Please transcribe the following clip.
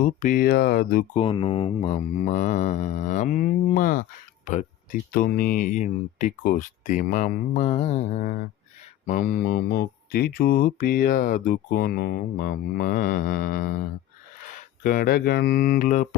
చూపి ఆదుకొను మమ్మ. అమ్మ భక్తితో నీ ఇంటికొస్తిమమ్మ, మమ్ము ముక్తి చూపి ఆదుకొను మమ్మ. కడగండ్ల.